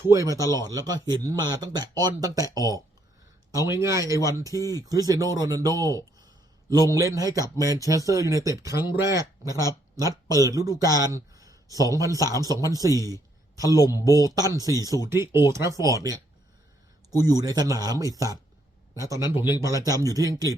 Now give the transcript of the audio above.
ช่วยมาตลอดแล้วก็เห็นมาตั้งแต่อ้อนตั้งแต่ออก เอาง่ายๆ ไอ้วันที่คริสเตียโนโรนัลโด ลงเล่นให้กับแมนเชสเตอร์ยูไนเต็ดครั้งแรกนะครับ นัดเปิดฤดูกาล 2003-2004 ถล่มโบตัน 4-0 ที่โอลด์แทรฟฟอร์ดเนี่ย กูอยู่ในสนามไอ้สัตว์นะตอนนั้นผมยังประจำอยู่ที่อังกฤษ